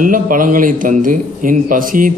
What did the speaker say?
நல்ல பழங்களை தந்து என் பசியை.